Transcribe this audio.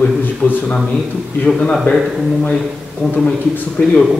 Erros de posicionamento e jogando aberto contra uma equipe superior.